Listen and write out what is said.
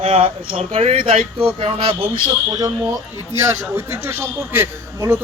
সরকারেরই দায়িত্ব, কেননা ভবিষ্যৎ প্রজন্ম ইতিহাস ঐতিহ্য সম্পর্কে মূলত।